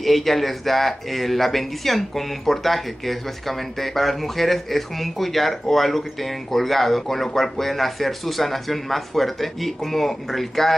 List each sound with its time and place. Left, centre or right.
0.0 s speech: centre